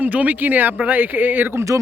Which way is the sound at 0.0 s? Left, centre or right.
Right.